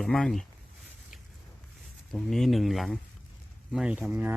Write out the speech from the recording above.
ละมั่งนี่ ตรงนี้หนึ่งหลัง ไม่ทำงาน